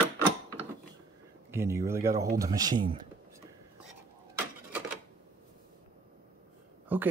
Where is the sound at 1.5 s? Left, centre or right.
Centre.